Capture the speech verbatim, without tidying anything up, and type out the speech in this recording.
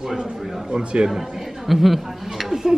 On sjedne.